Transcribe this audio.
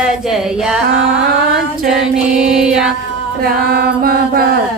Jaya Anjaneya Rama.